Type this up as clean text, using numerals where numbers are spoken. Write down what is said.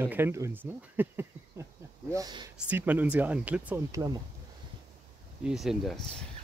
Ihr kennt uns, ne? Ja. Das sieht man uns ja an, Glitzer und Glamour. Die sind das.